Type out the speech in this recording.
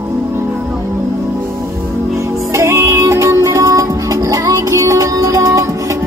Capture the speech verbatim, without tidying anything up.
Stay in the middle, like you a little.